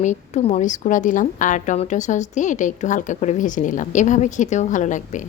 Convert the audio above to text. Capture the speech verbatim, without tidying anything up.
আমি একটু মরিচ গুঁড়া দিলাম আর টমেটো সস দিয়ে এটা একটু হালকা করে ভেজে নিলাম। এভাবে খেতেও ভালো লাগবে।